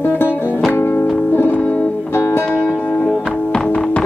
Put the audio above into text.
(no speech)